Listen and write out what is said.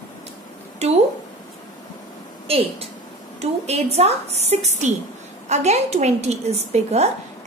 2, 8. 2 8s are 16. Again 20 is bigger.